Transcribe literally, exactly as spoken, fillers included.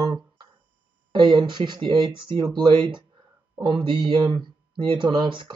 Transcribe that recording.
A N fifty-eight steel blade on the um, Nieto Knives.